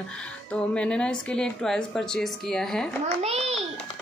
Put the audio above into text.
तो मैंने ना इसके लिए एक टॉयज़ परचेज़ किया है। मम्मी।